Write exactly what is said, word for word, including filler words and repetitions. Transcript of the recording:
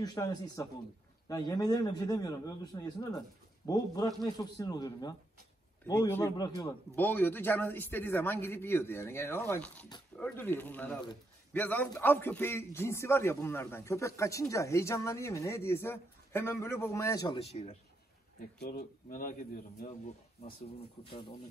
Üç tanesi israf oldu. Yani yemelerine bir şey demiyorum. Öldürsünler yesinler de. Boğup bırakmaya çok sinir oluyorum ya. Boğuyorlar bırakıyorlar. Boğuyordu, canı istediği zaman gidip yiyordu yani. Yani ama öldürüyor bunları abi. Biraz av, av köpeği cinsi var ya bunlardan. Köpek kaçınca heyecanlanıyor mu ne diyese hemen böyle boğmaya çalışıyorlar. Hector'u merak ediyorum ya, bu nasıl bunu kurtardı onu.